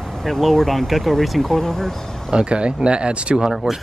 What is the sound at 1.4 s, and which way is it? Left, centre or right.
Speech, centre.